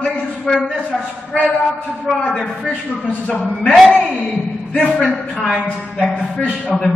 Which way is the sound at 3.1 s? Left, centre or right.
Left.